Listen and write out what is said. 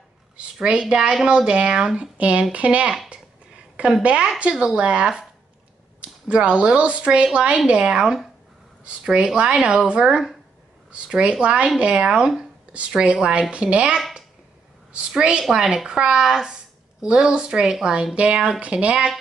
Straight diagonal down and connect. Come back to the left, draw a little straight line down, straight line over, straight line down, straight line connect, straight line across, little straight line down, connect.